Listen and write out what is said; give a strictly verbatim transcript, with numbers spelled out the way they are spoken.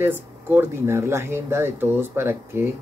Es coordinar la agenda de todos para que.